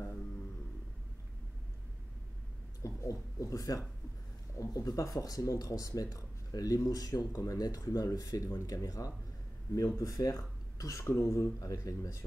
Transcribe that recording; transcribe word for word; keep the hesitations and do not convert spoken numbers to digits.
On, on, on peut faire, on, on peut pas forcément transmettre l'émotion comme un être humain le fait devant une caméra, mais on peut faire tout ce que l'on veut avec l'animation.